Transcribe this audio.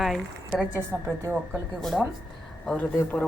Encourage చేసిన ప్రతి ఒక్కరికి కూడా హృదయపూర్వక.